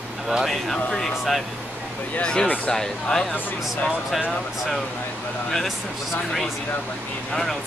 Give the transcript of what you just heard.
Well, I'm pretty excited. But yeah, You seem excited. I'm from a small town, so you know this stuff's just crazy. I don't know.